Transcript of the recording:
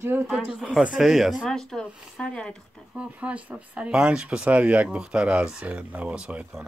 خب صحیح است. پنج تا پسر یک دختر. پنج تا پسر. پنج پسر یک دختر از نواسایتان.